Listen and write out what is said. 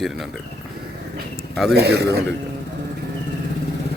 വരുന്നുണ്ട്. അത് വീഡിയോ എടുത്തുകൊണ്ടിരിക്കുക.